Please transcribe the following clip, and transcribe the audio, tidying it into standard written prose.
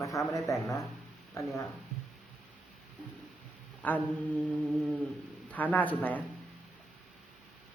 นะคะ ไม่ได้แต่งนะ อันเนี้ย อันทาหน้าจุดไหน